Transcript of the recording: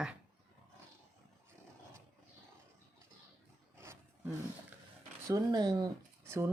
01 0